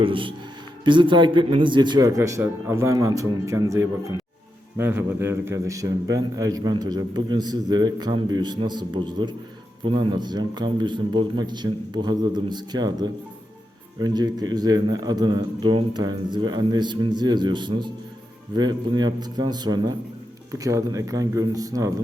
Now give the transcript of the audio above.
Bizi takip etmeniz yetiyor arkadaşlar. Allah'a emanet olun. Kendinize iyi bakın. Merhaba değerli kardeşlerim. Ben Ercüment Hoca. Bugün sizlere kan büyüsü nasıl bozulur bunu anlatacağım. Kan büyüsünü bozmak için bu hazırladığımız kağıdı öncelikle üzerine adını, doğum tarihinizi ve anne isminizi yazıyorsunuz. Ve bunu yaptıktan sonra bu kağıdın ekran görüntüsünü alın.